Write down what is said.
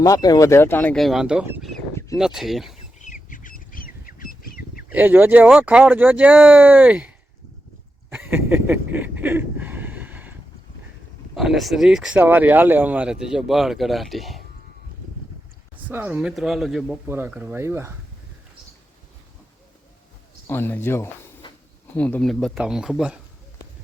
માપે વધે, અટાણે કંઈ વાંધો નથી. એ જોજે હો, ખડ જોજે. અને રિક્ષા વાળી હાલે અમારે તો જો બહાર કડાટી. સારું મિત્રો, હાલો જો બપોરા કરવા આવ્યા અને જો હું તમને બતાવું ખબર.